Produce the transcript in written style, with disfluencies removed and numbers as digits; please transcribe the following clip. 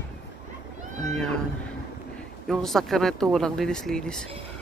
Ayan. Yung sasakyan na ito, walang linis-linis.